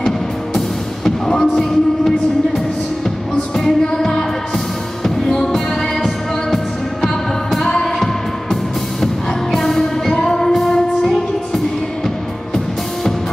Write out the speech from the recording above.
I won't take no prisoners, won't spare no lives. Nobody's putting up a fight. I got my bell, I'll take it to hell.